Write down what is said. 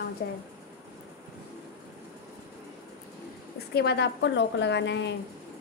हो जाए। इसके बाद आपको लॉक लगाना है।